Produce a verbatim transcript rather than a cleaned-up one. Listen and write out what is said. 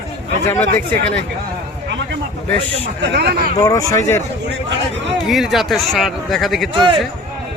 এই যে আমরা দেখছি এখানে বেশ বড় সাইজের গির জাতের সার দেখা দেখি চলছে।